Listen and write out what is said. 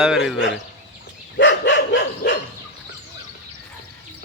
இருக்குது பாரு.